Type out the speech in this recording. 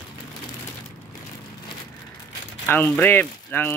Ang brief ng